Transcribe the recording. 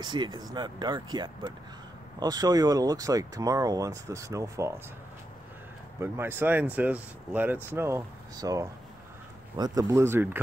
See it 'cause it's not dark yet, but I'll show you what it looks like tomorrow once the snow falls. But my sign says, let it snow, so let the blizzard come.